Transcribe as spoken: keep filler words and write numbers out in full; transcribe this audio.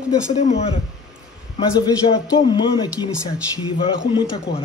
Dessa demora. Mas eu vejo ela tomando aqui iniciativa, ela com muita coragem.